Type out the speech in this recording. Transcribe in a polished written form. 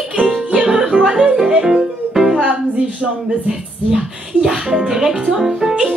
Ich Ihre Rolle, die haben Sie schon besetzt. Ja, ja, Herr Direktor, ich